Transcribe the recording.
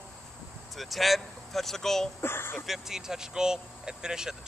To the 10, touch the goal, to the 15, touch the goal, and finish at the